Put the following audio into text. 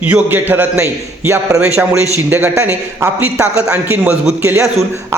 योग्य ठरत नाही. या प्रवेशामुळे शिंदे गटाने आपली ताकद आणखी मजबूत केली असून.